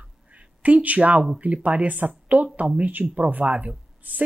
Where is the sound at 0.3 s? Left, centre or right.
Right.